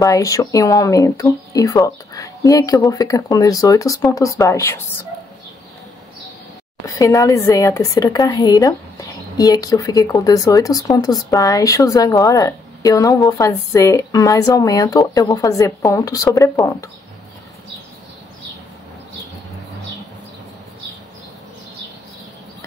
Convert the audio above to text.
Baixo e um aumento e volto. E aqui eu vou ficar com 18 pontos baixos. Finalizei a terceira carreira e aqui eu fiquei com 18 pontos baixos. Agora eu não vou fazer mais aumento, eu vou fazer ponto sobre ponto.